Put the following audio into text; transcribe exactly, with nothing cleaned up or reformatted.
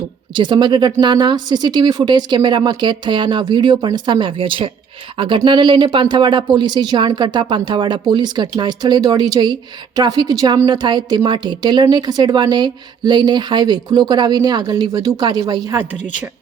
જે સમગ્ર ઘટનાના સીસીટીવી ફૂટેજ કેમેરામાં કેદ થયાના વિડીયો પણ સામે આવ્યા છે. આ ઘટનાને લઈને પાંથાવાડા પોલીસે જાણ કરતા પાંથાવાડા પોલીસ ઘટના સ્થળે દોડી જઈ ટ્રાફિક જામ ન થાય તે માટે ટેલરને ખસેડવાને લઈને હાઈવે ખુલ્લો કરાવીને આગળની વધુ કાર્યવાહી હાથ ધરી છે.